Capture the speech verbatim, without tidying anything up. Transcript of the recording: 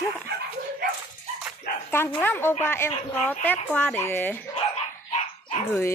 Căng lắm, hôm qua em cũng có test qua để gửi.